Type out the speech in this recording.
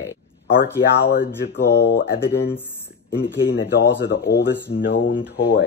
Archaeological evidence indicating that dolls are the oldest known toy.